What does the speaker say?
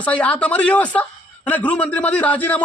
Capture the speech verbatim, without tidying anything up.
આ તમારી વ્યવસ્થા? અને ગૃહમંત્રીમાંથી રાજીનામું.